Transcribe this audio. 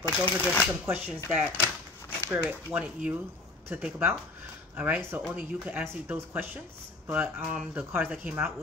But those are just some questions that Spirit wanted you to think about. All right, so only you can answer those questions. But the cards that came out.